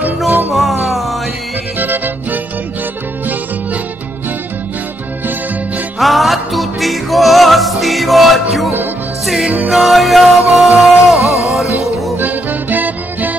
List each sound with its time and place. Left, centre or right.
0.5 s music: centre
1.8 s music: right
5.9 s music: centre
12.2 s music: right